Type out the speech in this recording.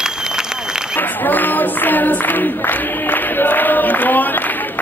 Keep going.